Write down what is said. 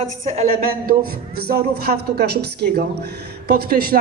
Elementów wzorów haftu kaszubskiego. Podkreślają.